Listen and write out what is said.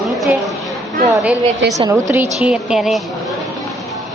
નીચે. તો railway station ઉતરી છીએ અત્યારે.